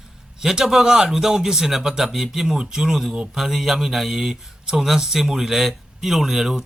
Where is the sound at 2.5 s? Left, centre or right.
Centre.